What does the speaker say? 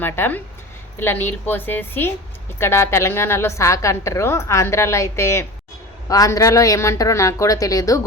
అనమాట. ఇలా నీళ్ళు పోసేసి, ఇక్కడ తెలంగాణలో సాక్ అంటారు, ఆంధ్రాలో ఏమంటారో నాకు కూడా తెలియదు.